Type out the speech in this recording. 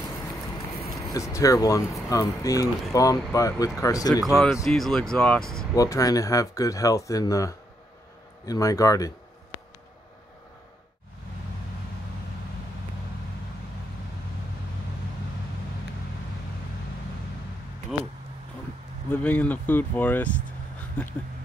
It's terrible. I'm being bombed with carcinogens. It's a cloud of diesel exhaust while trying to have good health in my garden. Oh, I'm living in the food forest.